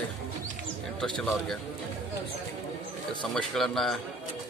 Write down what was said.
Interest ಇಲ್ಲ ಅವ್ರಿಗೆ. ಸಮಸ್ಯೆಗಳನ್ನು.